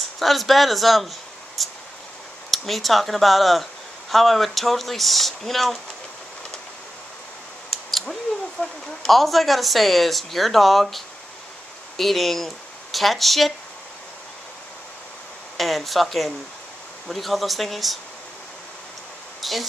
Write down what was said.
It's not as bad as me talking about how I would totally, you know. What are you even fucking talking about? All I gotta say is your dog eating cat shit and fucking, what do you call those thingies?